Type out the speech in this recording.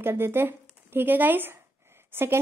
कर देते हैं, ठीक है गाइस। सेकेंड।